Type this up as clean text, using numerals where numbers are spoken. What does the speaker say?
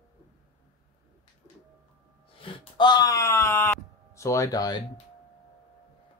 Ah! So I died.